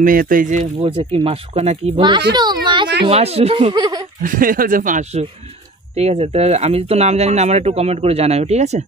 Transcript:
মেয়ে তো এই যে বলছে কি মাসুকা না কি বলে, মাশরুম বলছে মাশরুম, ঠিক আছে। তো আমি তো নাম জানি না, আমার একটু কমেন্ট করে জানাও, ঠিক আছে।